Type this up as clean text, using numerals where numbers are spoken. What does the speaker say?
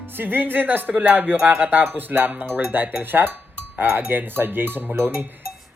Si Vincent Astrolabio kakatapos lang ng world title shot against sa Jason Moloney.